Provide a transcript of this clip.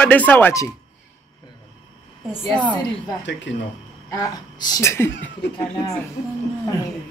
Wadde sawa ki? Ya silver. Tekino. Ah, shit. Kirika naawe.